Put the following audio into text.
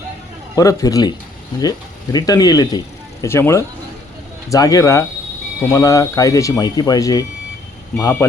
परत फिरले, म्हणजे रिटर्न गेले ते. त्याच्यामुळं जागे राहा, तुम्हाला कायद्याची माहिती पाहिजे. महापालिका.